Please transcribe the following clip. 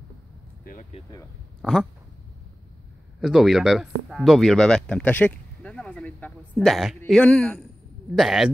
Tényleg 2 éve? Aha. Ez Deauville-be vettem, tessék? De ez nem az, amit behoztál. De, jön, de.